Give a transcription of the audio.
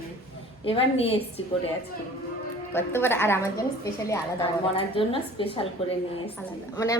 এবার নিয়ে এসেছি করে আজকে। কত বড়, আর আমার জন্য স্পেশালি আলাদা বড়া। মনার জন্য স্পেশাল করে নিয়ে এসেছি। আলাদা, মানে।